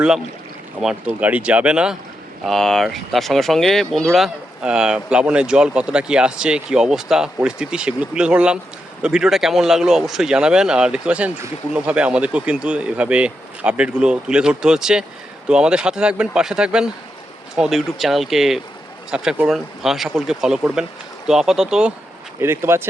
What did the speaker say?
করলাম, আমার তো গাড়ি যাবে না। আর তার সঙ্গে সঙ্গে বন্ধুরা, প্লাবনের জল কতটা কি আসছে, কি অবস্থা পরিস্থিতি, সেগুলো তুলে ধরলাম। তো ভিডিওটা কেমন লাগলো অবশ্যই জানাবেন। আর দেখতে পাচ্ছেন ঝুঁকিপূর্ণভাবে আমাদেরকেও কিন্তু এভাবে আপডেটগুলো তুলে ধরতে হচ্ছে। তো আমাদের সাথে থাকবেন, পাশে থাকবেন, আমাদের ইউটিউব চ্যানেলকে সাবস্ক্রাইব করবেন, ভাষা সাফলকে ফলো করবেন। তো আপাতত এই দেখতে পাচ্ছেন।